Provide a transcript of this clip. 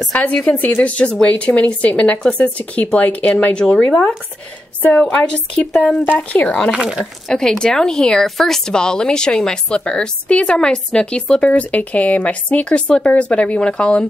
As you can see, there's just way too many statement necklaces to keep like in my jewelry box. So I just keep them back here on a hanger. Okay, down here, first of all, let me show you my slippers. These are my Snooki slippers, aka my sneaker slippers, whatever you want to call them.